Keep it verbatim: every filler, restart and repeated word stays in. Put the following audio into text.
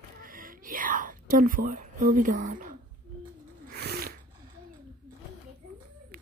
Yeah, done for. He'll be gone.